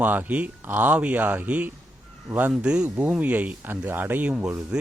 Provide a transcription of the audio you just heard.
ஆவியாகி வந்து பூமியை அந்த அடையும் பொழுது.